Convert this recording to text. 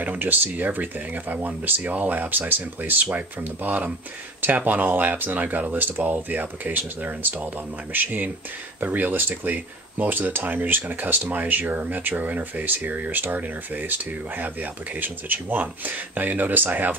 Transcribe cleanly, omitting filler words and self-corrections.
I don't just see everything. If I wanted to see all apps, I simply swipe from the bottom, tap on all apps, and then I've got a list of all of the applications that are installed on my machine. But realistically, most of the time you're just going to customize your Metro interface here, your start interface, to have the applications that you want. Now you'll notice I have